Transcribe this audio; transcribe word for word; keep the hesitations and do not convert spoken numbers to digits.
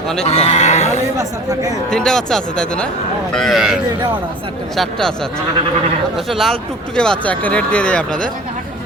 অনেক কম। তিনটা বাচ্চা আছে, তাই তো না? চারটা আছে। আচ্ছা দর্শক, লাল টুকটুকে বাচ্চা, একটা রেট দিয়ে দেয় আপনাদের।